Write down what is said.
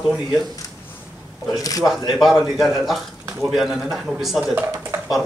وعجبتني واحد العبارة اللي قالها الأخ، هو بأننا نحن بصدد.